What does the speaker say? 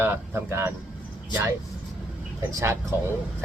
ทำการ ย้าย แผ่นชาร์จของ